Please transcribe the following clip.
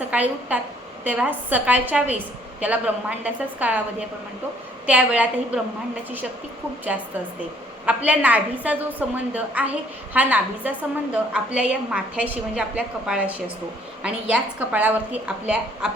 सकाळी उठतात तेव्हा सकाळच्या वेळेस, त्याला ब्रह्मांडाचाच कालावधी आपण म्हणतो, त्या वेळातही ब्रह्मांडाची शक्ती खूप जास्त असते. आपल्या नाभीचा जो संबंध आहे, हा नाभीचा संबंध आपल्या या माथ्याशी म्हणजे आपल्या कपाळाशी असतो आणि याच कपाळावरती आपल्या.